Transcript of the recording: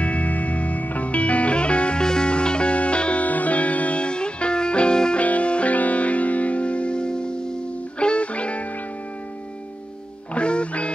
(no speech)